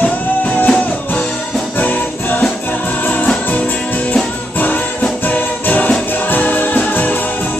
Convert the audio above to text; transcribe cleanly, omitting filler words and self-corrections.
Oh, I'm a friend of God. I'm a friend of God.